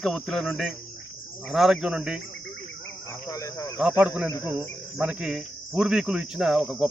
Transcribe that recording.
ఒత్తిళ్ళ నుండి, అనారోగ్యం నుండి కాపాడుకునేందుకు మనకి పూర్వీకులు ఇచ్చిన ఒక గొప్ప.